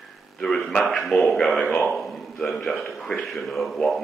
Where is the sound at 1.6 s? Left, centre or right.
Centre.